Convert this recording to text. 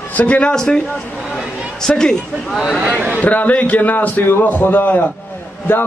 سکه ناست وي؟ سکه ټرالۍ کې ناست وي. و خدایا، دا.